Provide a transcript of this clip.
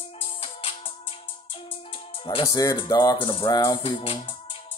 Like I said, the dark and the brown people.